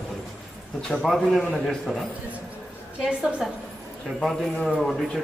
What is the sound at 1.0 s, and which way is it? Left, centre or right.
A man's voice, centre.